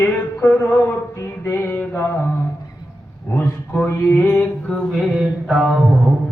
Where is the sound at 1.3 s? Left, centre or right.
Left.